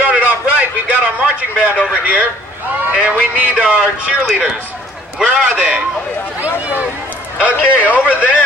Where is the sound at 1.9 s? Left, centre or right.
Right.